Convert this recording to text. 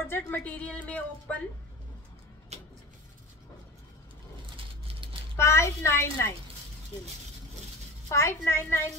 Georgette material में open 599, 599।